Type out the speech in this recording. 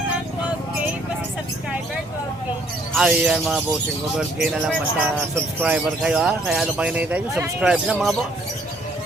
Ng 12K, basta subscriber, 12K na lang. Ayan mga bossing ko, 12K na lang basta subscriber kayo ha. Kaya ano pa hinihintay nyo, subscribe na mga boss.